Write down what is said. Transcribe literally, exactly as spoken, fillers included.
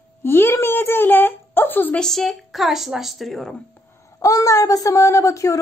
yirmi yedi ile otuz beşi karşılaştırıyorum. Onlar basamağına bakıyorum.